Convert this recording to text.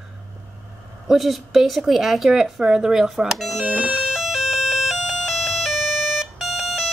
Which is basically accurate for the real Frogger game.